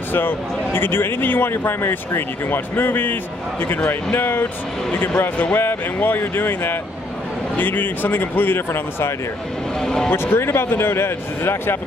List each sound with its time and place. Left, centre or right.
0.1 s a man's voice: left
9.8 s vehicle: centre
10.1 s a man's voice: left